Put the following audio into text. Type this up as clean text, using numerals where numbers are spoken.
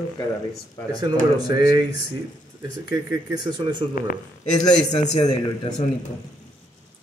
Cada vez. Para Ese número 6, sí, ¿qué son esos números? Es la distancia del ultrasónico.